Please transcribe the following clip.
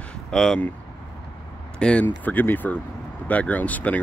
And forgive me for the background spinning.